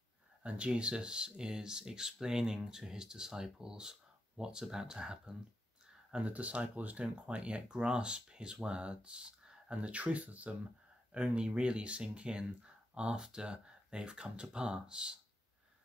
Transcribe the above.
And Jesus is explaining to his disciples what's about to happen. And the disciples don't quite yet grasp his words, and the truth of them only really sink in after they've come to pass.